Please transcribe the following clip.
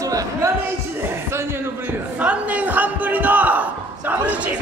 やめ一で 3年のぶり。 3年半ぶりのダブルチ。